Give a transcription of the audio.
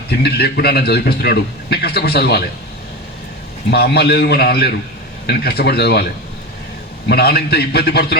తిండి లేకుండా నన్ను చదివిస్తున్నాడు, నేను కష్టపడి చదవాలి. మా అమ్మ లేరు, మా నాన్న లేరు, నేను కష్టపడి చదవాలి. మా నాన్న ఇంత ఇబ్బంది పడుతున్నాడు.